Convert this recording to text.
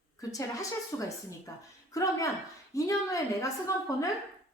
교체를 하실 수가 있으니까. 그러면 2년 후에 내가 쓰던 폰을